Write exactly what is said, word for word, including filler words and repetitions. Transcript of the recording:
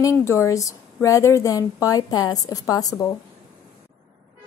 Doors rather than bypass if possible.